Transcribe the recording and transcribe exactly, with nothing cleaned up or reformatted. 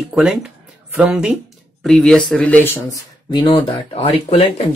Equivalent from the previous relations. We know that R equivalent and